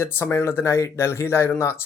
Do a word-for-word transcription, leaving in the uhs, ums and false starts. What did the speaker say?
സമ്മേളനത്തിനായി ഡൽഹിയിലായിരുന്ന.